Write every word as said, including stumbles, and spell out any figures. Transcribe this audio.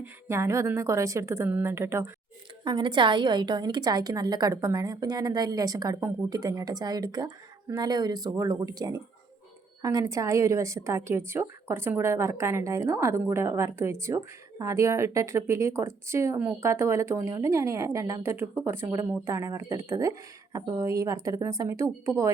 ഞാനും അതൊന്ന് കുറേശ്ശെ എടുത്ത് തിന്നുന്നുണ്ട് കേട്ടോ. അങ്ങനെ ചായയും ആയിട്ടോ. എനിക്ക് ചായക്ക് നല്ല കടുപ്പം വേണേ. അപ്പോൾ ഞാൻ എന്തായാലും ലേശം കടുപ്പം കൂട്ടി തന്നെ കേട്ടോ ചായ എടുക്കുക, എന്നാലേ ഒരു സുഖമുള്ളൂ കുടിക്കാൻ. അങ്ങനെ ചായ ഒരു വശത്താക്കി വെച്ചു. കുറച്ചും കൂടെ വറുക്കാനുണ്ടായിരുന്നു, അതും കൂടെ വറുത്ത് വെച്ചു. ആദ്യം ഇട്ട ട്രിപ്പിൽ കുറച്ച് മൂക്കാത്ത പോലെ തോന്നിയതുകൊണ്ട് ഞാൻ രണ്ടാമത്തെ ട്രിപ്പ് കുറച്ചും കൂടെ മൂത്താണ് വറുത്തെടുത്തത്. അപ്പോൾ ഈ വറുത്തെടുക്കുന്ന സമയത്ത് ഉപ്പ് പോരാ.